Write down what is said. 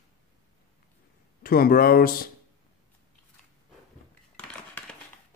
2 ampere hours.